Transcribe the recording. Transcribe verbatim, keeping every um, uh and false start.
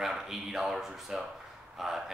Around eighty dollars or so. Uh,